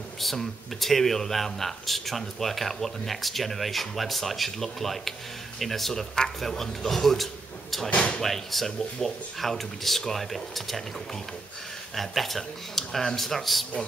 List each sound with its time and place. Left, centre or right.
0.2 s speech: centre
7.9 s speech: left
8.2 s speech: centre
11.9 s speech: centre